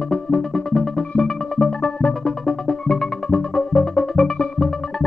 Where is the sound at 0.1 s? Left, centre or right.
Centre.